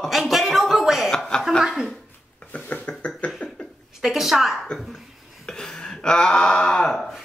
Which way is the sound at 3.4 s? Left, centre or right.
Left.